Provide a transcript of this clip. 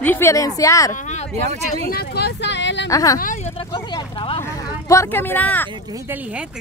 Diferenciar. Ajá, porque una cosa es la amistad y otra cosa es el trabajo. Porque mira, El que es inteligente.